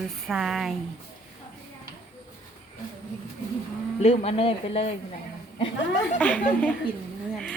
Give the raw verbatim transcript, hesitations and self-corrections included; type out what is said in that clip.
ทราย ลืมอันเนยไปเลยพี่น้อง กินเงื่อน